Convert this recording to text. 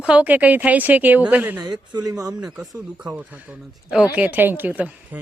દુખાવો કે કંઈ થાય છે કે એવું કંઈ? ના, એકચ્યુઅલીમાં અમને કશું દુખાવો થતો નથી. Okay, thank you. તો.